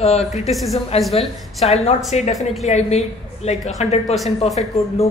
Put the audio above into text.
criticism as well. So I'll not say definitely I made like 100% perfect code, no.